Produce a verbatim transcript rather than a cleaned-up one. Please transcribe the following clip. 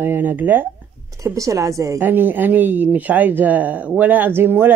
يا نجلاء. بتحبش العزايم؟ أني أني مش عايزة ولا أعزم ولا.